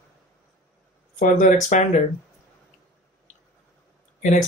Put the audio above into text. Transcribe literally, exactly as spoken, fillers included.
further expanded. In